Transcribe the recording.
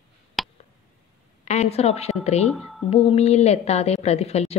Answer option 3, ഭൂമിയിൽ എത്താതെ പ്രതിഫലിച്ചു.